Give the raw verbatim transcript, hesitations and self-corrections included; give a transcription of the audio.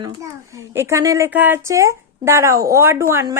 দাও ওখানে। এখানে লেখা আছে, দাঁড়াও, অড ওয়ান।